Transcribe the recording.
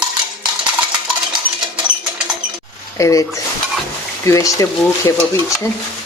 Evet, güveçte buğu kebabı için.